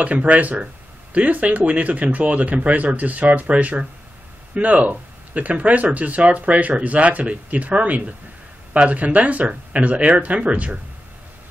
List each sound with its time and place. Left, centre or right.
0.0 s speech: right